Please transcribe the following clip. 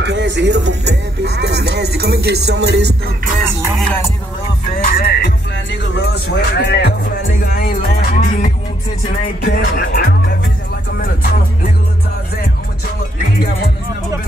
Pass it, hit up a bad bitch that's nasty. Come and get some of this stuff classy. Young fly nigga love fast. Young fly nigga love swag. Young fly nigga, I ain't lying. These niggas want tension, I ain't paying. Got vision like I'm in a tunnel. Nigga look Tarzan, I'm a jungle. Nigga got runners never been.